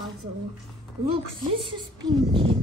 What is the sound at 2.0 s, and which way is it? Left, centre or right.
Speech, centre.